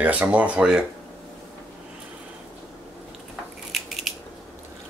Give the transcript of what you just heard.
I got some more for you.